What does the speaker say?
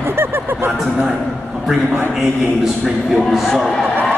Not tonight. I'm bringing my A game to Springfield, Missouri.